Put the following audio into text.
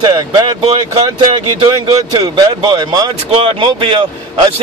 Bad boy, contact, you doing good too. Bad boy, Mod Squad Mobile. I see.